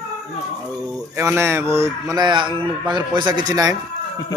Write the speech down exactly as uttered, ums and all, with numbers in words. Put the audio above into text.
ଆଉ ଏମାନେ ବହୁତ ମାନେ ଆମ ପାଖରେ ପଇସା କିଛି ନାହିଁ।